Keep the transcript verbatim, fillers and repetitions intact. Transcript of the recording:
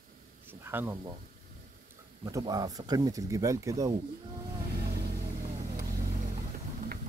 سبحان الله، ما تبقى في قمة الجبال كده و...